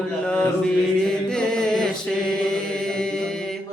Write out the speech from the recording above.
নবীর দেশে।